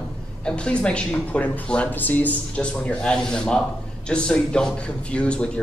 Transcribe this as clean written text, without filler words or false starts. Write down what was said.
And please make sure you put in parentheses just when you're adding them up, just so you don't confuse with your